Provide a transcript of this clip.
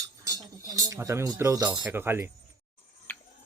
आता मी उतरवतो हेका खाली.